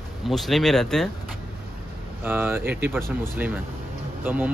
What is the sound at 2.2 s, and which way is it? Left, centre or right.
Speech, centre.